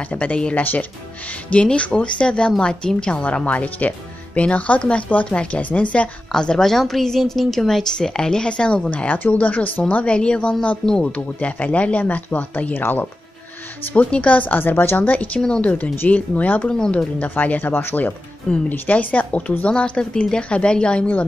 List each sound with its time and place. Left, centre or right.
0.1 s a woman's voice: left
6.3 s a woman's voice: centre